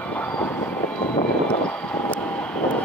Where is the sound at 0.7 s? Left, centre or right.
Left.